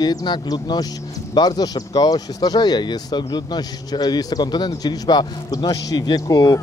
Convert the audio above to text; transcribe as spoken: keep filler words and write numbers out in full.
Jednak ludność bardzo szybko się starzeje. Jest to ludność, jest to kontynent, gdzie liczba ludności w wieku